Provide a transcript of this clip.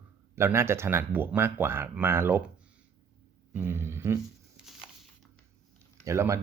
เราน่าจะถนัดบวกมากกว่ามาลบ เดี๋ยวเรามา